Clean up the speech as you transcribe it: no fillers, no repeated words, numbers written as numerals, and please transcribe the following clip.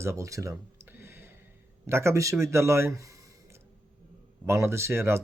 যা বলছিলাম, ঢাকা বিশ্ববিদ্যালয় বাংলাদেশের।